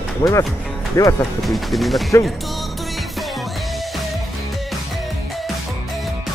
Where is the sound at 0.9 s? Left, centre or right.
Left.